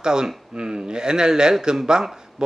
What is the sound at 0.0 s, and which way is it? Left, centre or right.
Speech, right.